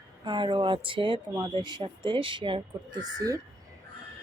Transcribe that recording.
আরও আছে, তোমাদের সাথে শেয়ার করতেছি।